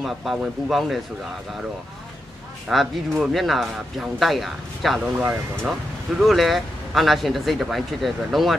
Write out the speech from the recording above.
မှာပါဝင်ပူးပေါင်းတယ်ဆိုတာကတော့ ဒါပြည်သူကိုမျက်နှာပြောင်တိုက်ရာကျလွန်းသွားတယ်ပေါ့နော်။သူတို့လည်းအာဏာရှင်တစိတ်တစ်ပိုင်းဖြစ်တဲ့အတွက်လုံးဝ